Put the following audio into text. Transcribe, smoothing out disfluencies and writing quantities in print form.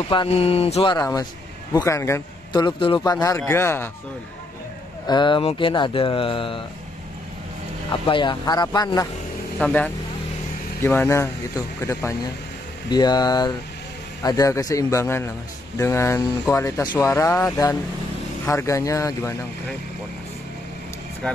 Tulupan suara, Mas, bukan kan? Tulup-tulupan harga. Mungkin ada apa ya, harapan lah sampean gimana gitu ke depannya biar ada keseimbangan lah, Mas, dengan kualitas suara dan harganya gimana? Repot, Mas.